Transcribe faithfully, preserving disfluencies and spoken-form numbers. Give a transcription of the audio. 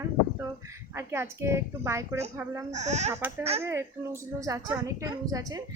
তো আর কি আজকে একটু বাই করে ভাবলাম তো খাপাতে হবে, একটু লুজ লুজ আছে, অনেকটাই লুজ আছে।